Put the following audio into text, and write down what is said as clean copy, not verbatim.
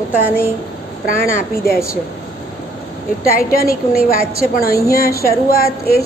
પોતાની પ્રાણ આપી દે છે. એ ટાઇટેનિકની વાત છે, પણ અહીંયા શરૂઆત એ.